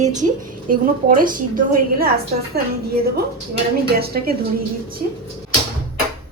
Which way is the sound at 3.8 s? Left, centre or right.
Right.